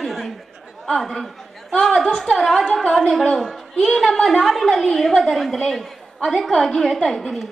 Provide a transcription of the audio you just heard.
ಇದೆ. ಆದರೆ ಆ ದುಷ್ಟ ರಾಜಕಾರಣಿಗಳು ಈ ನಮ್ಮ ನಾಡಿನಲ್ಲಿ ಇರುವುದರಿಂದಲೇ ಅದಕ್ಕಾಗಿ ಹೇಳ್ತಾ ಇದ್ದೀನಿ.